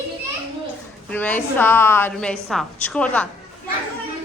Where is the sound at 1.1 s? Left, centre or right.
Centre.